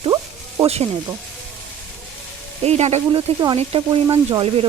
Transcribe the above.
একটু কষে নেব। এই ডাঁটাগুলো থেকে অনেকটা পরিমাণ জল বেরোবে।